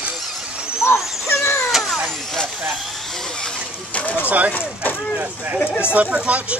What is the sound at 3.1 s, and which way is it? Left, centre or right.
Speech, centre.